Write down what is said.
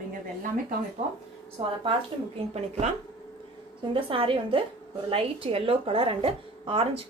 அப்படிங்கிறது எல்லாமே காமிப்போம். ஸோ அதை பார்த்துட்டு புக்கிங் பண்ணிக்கலாம். ஸோ இந்த சாரீ வந்து ஒரு light yellow colour and orange.